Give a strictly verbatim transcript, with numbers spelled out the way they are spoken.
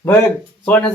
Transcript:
बघ सोन्याचं.